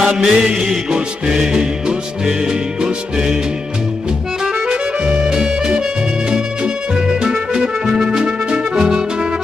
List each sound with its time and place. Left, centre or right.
0.0 s music: centre
4.6 s music: centre
7.2 s music: centre